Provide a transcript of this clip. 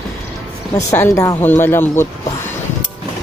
Basta ang dahon malambot pa.